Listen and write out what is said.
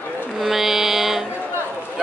Meh.